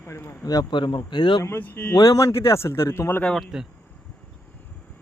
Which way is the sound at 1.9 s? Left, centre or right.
Left.